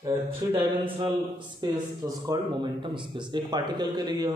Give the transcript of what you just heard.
Three dimensional space is called momentum space. एक particle के लिए।